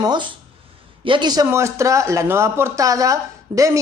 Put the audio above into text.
Y aquí se muestra la nueva portada de mi